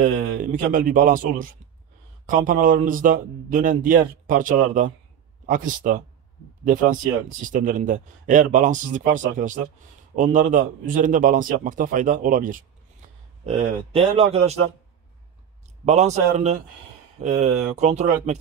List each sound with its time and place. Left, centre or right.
0.4 s a man's voice: right
15.8 s a man's voice: right